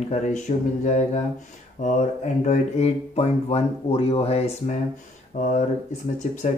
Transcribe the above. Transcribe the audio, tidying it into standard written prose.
का रेशियो मिल जाएगा। और एंड्रॉयड 8.1 ओरियो है इसमें। और इसमें चिपसेट।